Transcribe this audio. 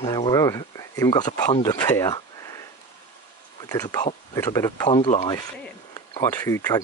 Now we've even got a pond up here with a little bit of pond life. Quite a few dragon.